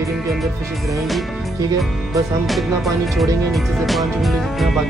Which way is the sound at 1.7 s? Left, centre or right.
Centre.